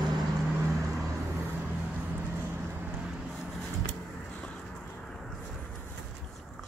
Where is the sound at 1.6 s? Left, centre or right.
Right.